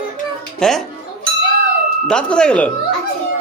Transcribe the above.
হ্যাঁ, দাঁত কোথায় গেল?